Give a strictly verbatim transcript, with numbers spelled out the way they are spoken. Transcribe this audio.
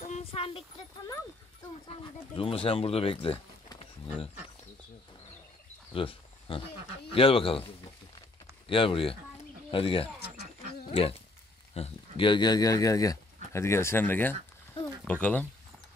Dumu sen bekle, tamam mı? Dumu sen burada bekle. Zumu sen burada bekle. Şunları. Dur. Heh. Gel bakalım. Gel buraya. Hadi gel. Gel. Heh. Gel gel gel gel gel. Hadi gel sen de gel. Bakalım.